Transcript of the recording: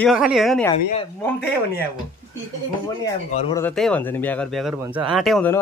यो खालि होइन नि, हामी यहाँ म पनि त्यही हो नि। अब म पनि अब घरबाट त त्यही भन्छ नि, बिहा गर बिहा गर भन्छ, आँटै आउँदैन।